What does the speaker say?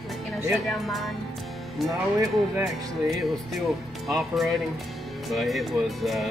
You know, shut down mine? No, it was still operating, but it was.